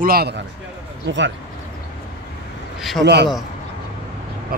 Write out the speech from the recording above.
Quloqni qarang. Bu qarang. Shapaloq.